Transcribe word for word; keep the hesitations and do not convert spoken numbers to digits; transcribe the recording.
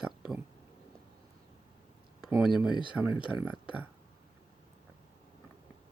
작품. 부모님의 삶을 닮았다.